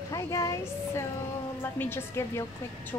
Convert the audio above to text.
Hi guys, so let me just give you a quick tour.